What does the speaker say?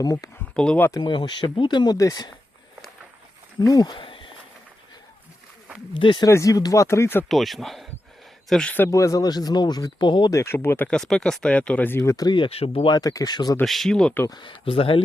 Тому поливати ми його ще будемо десь. Ну, десь разів 2-3 це точно. Це ж все буде залежить знову ж від погоди. Якщо буде така спека стає, то разів і 3. Якщо буває таке, що задощило, то взагалі.